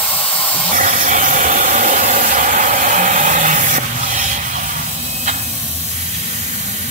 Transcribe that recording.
(no speech)